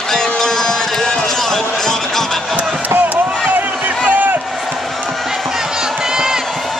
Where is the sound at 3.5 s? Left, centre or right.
Right.